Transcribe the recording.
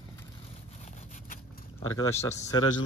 Arkadaşlar seracılık.